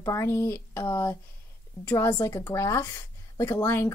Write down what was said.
Barney draws like a graph, like a line.